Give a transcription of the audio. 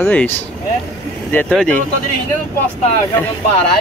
Fazer isso. É? O dia todinho. Eu tô dirigindo, eu não posso estar jogando baralho.